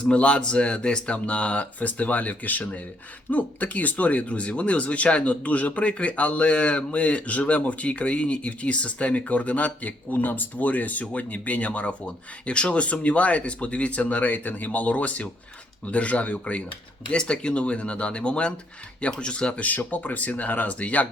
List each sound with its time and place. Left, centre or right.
0.0 s speech: left